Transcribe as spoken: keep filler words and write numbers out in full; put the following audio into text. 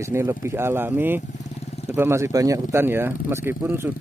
Di sini lebih alami, sebab masih banyak hutan ya, meskipun sudah.